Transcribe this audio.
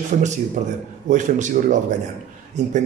Foi merecido perder. Hoje foi merecido o Rio Ave ganhar.